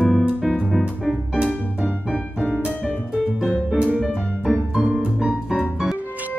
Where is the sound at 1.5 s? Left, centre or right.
Left.